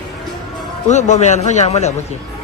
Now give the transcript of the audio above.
อุ้ยบอแมนเขายางมาแล้วเมื่อกี้